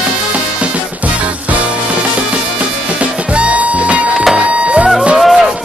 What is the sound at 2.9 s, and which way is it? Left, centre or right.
Music, right.